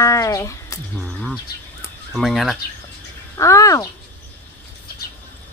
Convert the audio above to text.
ทำไมงั้นอ่ะ อ้าว